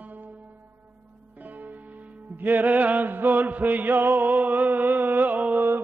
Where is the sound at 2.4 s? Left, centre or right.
Right.